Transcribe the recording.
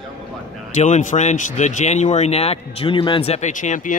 Dylan French, the January NAC Junior Men's Epee Champion.